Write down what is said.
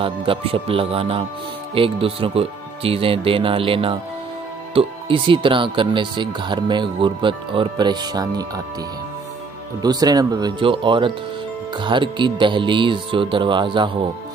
गपशप लगाना, एक दूसरे को चीज़ें देना लेना, तो इसी तरह करने से घर में गुर्बत और परेशानी आती है। दूसरे नंबर पर जो औरत घर की दहलीज़, जो दरवाज़ा हो,